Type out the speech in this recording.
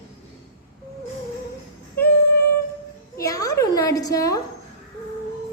யார் உன்னை அடிச்சா?